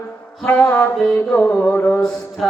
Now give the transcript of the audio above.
হবে গোরস্থান।